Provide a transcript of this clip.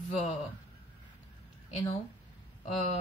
you know,